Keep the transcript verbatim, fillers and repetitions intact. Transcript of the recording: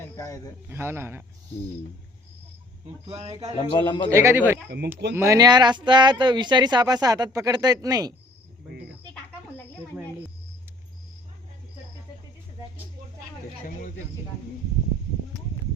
काय? हो ना, हो ना. हम्म. लंबा लंबा. एखादी भर मग कोण? मन्यार असतात, विषारी साप असा हातात पकडता येत नाही. ते काका म्हणू लागले. त्याच्यामुळे ते.